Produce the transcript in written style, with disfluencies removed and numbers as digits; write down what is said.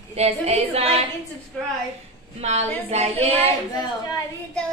That's Azon, Like and subscribe. Molly, Zaire. Subscribe. Hit the